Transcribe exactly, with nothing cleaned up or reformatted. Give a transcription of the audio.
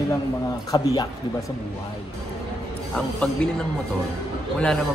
Nilang mga kabiyak, di ba, sa buhay. Ang pagbili ng motor, wala namang